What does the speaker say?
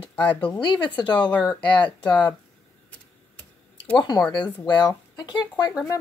I believe it's $1 at Walmart as well. I can't quite remember.